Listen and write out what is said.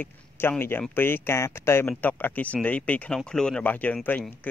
ចង់និយាយអំពីការផ្ទេរបន្ទុកអគ្គិសនីពីក្នុងខ្លួនរបស់យើងវិញ។